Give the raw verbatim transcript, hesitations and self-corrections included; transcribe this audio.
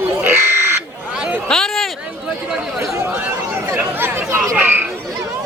আরে।